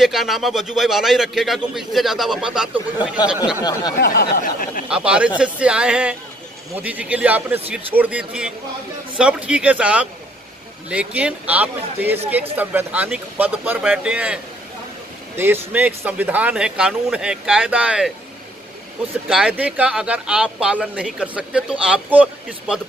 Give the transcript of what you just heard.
का नाम वजुभाई वाला ही रखेगा, क्योंकि इससे ज्यादा वफादार तो कोई नहीं सकता। आप आरएसएस से आए हैं, मोदी जी के लिए आपने सीट छोड़ दी थी, सब ठीक है साहब, लेकिन आप इस देश के एक संवैधानिक पद पर बैठे हैं। देश में एक संविधान है, कानून है, कायदा है, उस कायदे का अगर आप पालन नहीं कर सकते तो आपको इस पद।